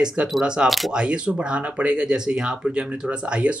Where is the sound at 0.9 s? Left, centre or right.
Centre.